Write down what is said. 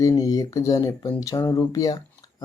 1095 રૂપિયા.